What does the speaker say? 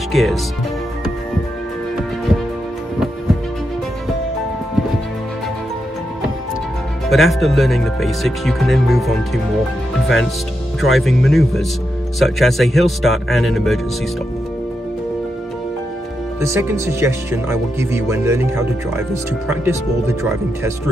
Gears. But after learning the basics, you can then move on to more advanced driving maneuvers, such as a hill start and an emergency stop. The second suggestion I will give you when learning how to drive is to practice all the driving test routes.